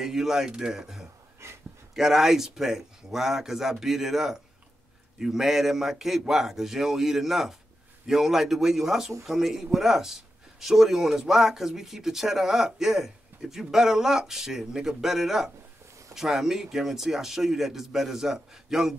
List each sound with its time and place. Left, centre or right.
0.0 s speech: centre
1.4 s a sound: right
2.0 s speech: centre